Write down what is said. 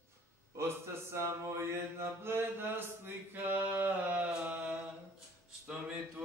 Osta samo jedna bleda slika, što mi tvoj.